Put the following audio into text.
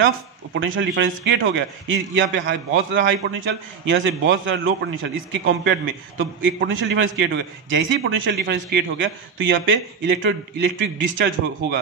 Potential difference create हो गया। यहाँ पे हाई, बहुत ज़्यादा हाई पोटेंशियल, यहाँ से बहुत ज़्यादा लो पोटेंशियल, इसके कंपेयर में तो एक potential difference create हो गया। जैसे ही potential difference create हो गया तो यहाँ पे इलेक्ट्रिक डिस्चार्ज होगा।